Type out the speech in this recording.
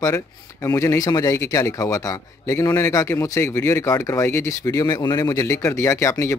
पर मुझे नहीं समझ आई कि क्या लिखा हुआ था, लेकिन उन्होंने कहा कि मुझसे एक वीडियो रिकॉर्ड करवाई गई जिस वीडियो में उन्होंने मुझे लिख कर दिया कि आपने ये।